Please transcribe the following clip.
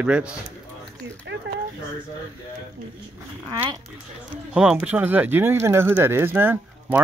Rips. Alright. Hold on, which one is that? Do you even know who that is, man?